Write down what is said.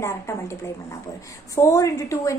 டேரெக்டாக மல்டிப்ளை பண்ணால் போதும். 4 இன்ட்டு 2.